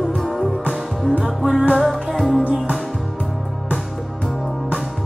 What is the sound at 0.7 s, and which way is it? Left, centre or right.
Music, centre.